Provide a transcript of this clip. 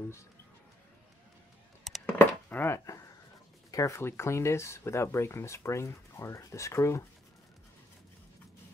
Alright, carefully clean this without breaking the spring or the screw.